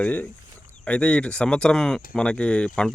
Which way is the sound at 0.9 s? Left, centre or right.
Left.